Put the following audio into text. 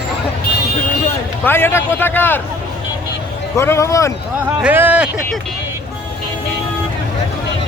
ভাই, এটা কোথাকার? গণভবন। হে।